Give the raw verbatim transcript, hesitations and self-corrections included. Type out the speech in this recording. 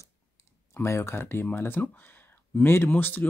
Myocardium ማለት ነው። Made mostly.